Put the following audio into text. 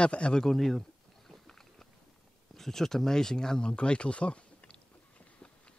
Ever, ever go near them. So it's just amazing, and I'm grateful for.